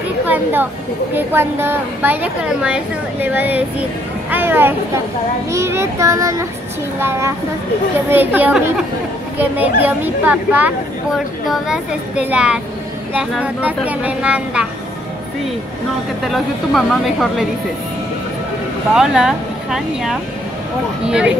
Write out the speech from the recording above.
Que cuando vaya con el maestro le va a decir, ay maestra, mire todos los chingadazos que me dio mi papá por todas las notas que me manda. Sí, no, que te los dio tu mamá mejor le dices. Paola, Jania y Eve.